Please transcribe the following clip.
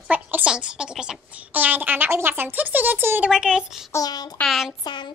Exchange. Thank you, Christian. And that way we have some tips to give to the workers and some.